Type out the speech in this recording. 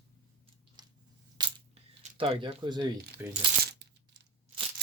Так, дякую за відповіді.